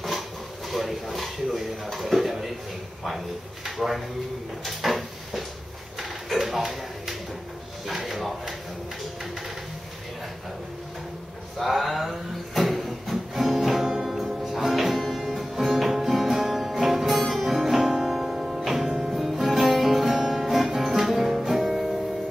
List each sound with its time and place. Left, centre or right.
0.7 s speech: centre
3.7 s speech: centre
4.6 s a sound: centre
11.5 s a sound: centre
14.0 s music: centre
17.2 s music: centre
17.7 s music: centre